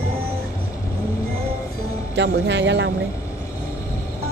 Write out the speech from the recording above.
Cho mượn 2 gallon đi.